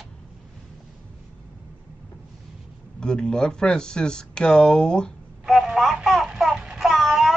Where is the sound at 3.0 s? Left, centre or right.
Centre.